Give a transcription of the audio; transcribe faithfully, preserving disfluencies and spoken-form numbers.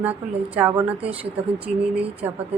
না করলে চা বানাতে এসে তখন চিনি নেই, চা পাতা।